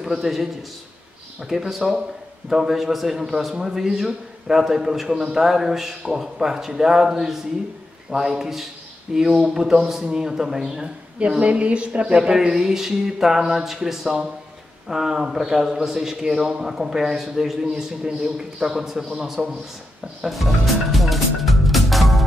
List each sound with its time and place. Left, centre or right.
0.0 s a man's voice: centre
11.1 s a woman's voice: right; by 19.4 s centre
20.2 s music: centre